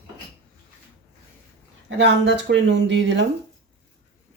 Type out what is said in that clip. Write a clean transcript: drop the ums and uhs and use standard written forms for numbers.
একটা আন্দাজ করে নুন দিয়ে দিলাম।